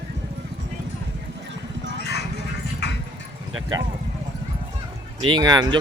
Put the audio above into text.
บรรยากาศครับ นี่งานยก